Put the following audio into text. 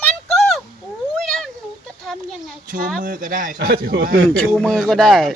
มันก็อุ้ยแล้วหนูจะทำยังไงครับ ชูมือก็ได้ครับ ชูมือก็ได้